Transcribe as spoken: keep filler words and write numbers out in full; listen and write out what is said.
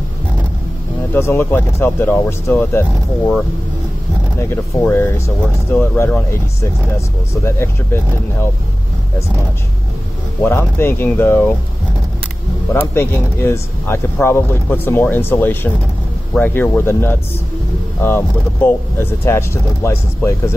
It doesn't look like it's helped at all. We're still at that four, negative four area, so we're still at right around eighty-six decibels. So that extra bit didn't help as much. What I'm thinking though, what I'm thinking is I could probably put some more insulation right here where the nuts, um, where the bolt is attached to the license plate, 'cause